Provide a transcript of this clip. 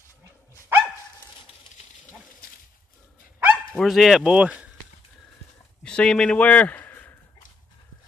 Where's he at, boy? You see him anywhere?